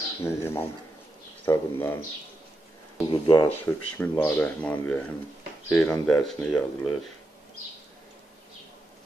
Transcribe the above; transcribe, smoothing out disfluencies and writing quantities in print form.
İmam kitabından bu duası Bismillahirrahmanirrahim ceylan dərisinə yazılır.